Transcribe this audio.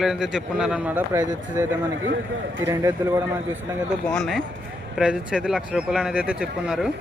అయితే చెప్పున్నారనమాట. ప్రైస్ వచ్చేసి అయితే మనకి ఈ రెండు ఎద్దులు కూడా మనం చూసుకున్నాం అయితే బాగున్నాయి. ప్రైస్ వచ్చి అయితే 1,00,000 రూపాయలు అనేది అయితే చెప్పున్నారు.